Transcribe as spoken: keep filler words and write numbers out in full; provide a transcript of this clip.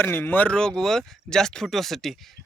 मर रोग व जास्त फुटव्यासाठी.